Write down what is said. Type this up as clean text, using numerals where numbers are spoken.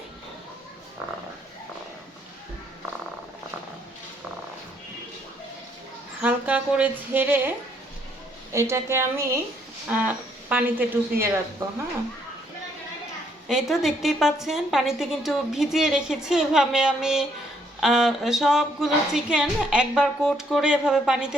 হালকা করে ঝেড়ে এটাকে আমি পানিতে ডুবিয়ে রাখবো। হ্যাঁ, এই তো দেখতেই পাচ্ছেন পানিতে কিন্তু ভিজিয়ে রেখেছি। এভাবে আমি সবগুলো চিকেন একবার কোট করে এভাবে পানিতে।